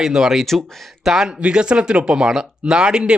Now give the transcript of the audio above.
എന്ന് അറിയിച്ചു. താൻ വികസനത്തിനൊപ്പമാണ്, നാടിന്റെ.